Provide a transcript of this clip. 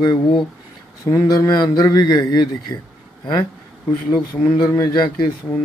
गए, वो समुंदर में अंदर भी गए। ये देखिए, हैं, कुछ लोग समुंदर में जाके समुद्र।